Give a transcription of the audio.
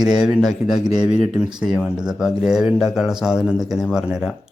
Gravy ഉണ്ടാക്കിയിട്ട് ആ ഗ്രേവിയിലിട്ട് mix ചെയ്യാൻ വേണ്ടത്. അപ്പോൾ ആ ഗ്രേവി ഉണ്ടാക്കാനുള്ള സാധനം എന്തൊക്കെയാണ് ഞാൻ പറഞ്ഞുതരാം.